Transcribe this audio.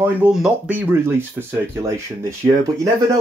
Coin will not be released for circulation this year, but you never know,